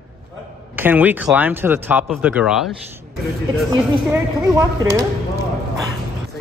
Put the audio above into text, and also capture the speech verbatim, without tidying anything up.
Can we climb to the top of the garage? Excuse me, sir, can we walk through?